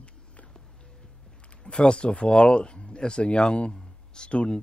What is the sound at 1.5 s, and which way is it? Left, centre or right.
Speech, left.